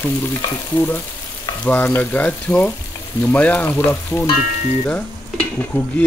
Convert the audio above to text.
Ibitunguru bitukura, vanga gato, nyuma yaho urapfundikira kukugira.